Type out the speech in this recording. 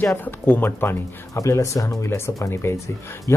अर्थात कोमट पाणी, आपल्याला सहन होईल असं पाणी प्यायचे. या.